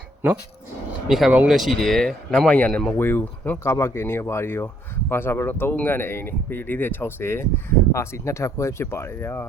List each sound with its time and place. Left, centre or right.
1.0 s speech: centre
3.0 s speech: left
3.6 s speech: left